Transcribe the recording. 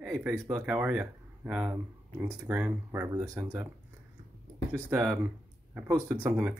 Hey Facebook, how are you? Instagram, wherever this ends up. Just I posted something a